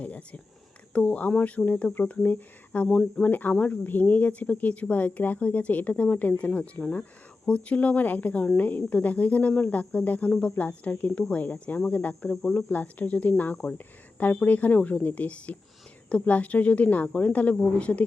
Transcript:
গেছে। তো আমার শুনে তো প্রথমে মন মানে আমার ভেঙে গেছে বা কিছু বা ক্র্যাক হয়ে গেছে এটাতে আমার টেনশন হচ্ছিলো না, হচ্ছিলো আমার একটা কারণে। তো দেখো এখানে আমার ডাক্তার দেখানো বা প্লাস্টার কিন্তু হয়ে গেছে। আমাকে ডাক্তার বললো প্লাস্টার যদি না করেন, তারপরে এখানে ওষুধ নিতে এসেছি, তো প্লাস্টার যদি না করেন তাহলে ভবিষ্যতে।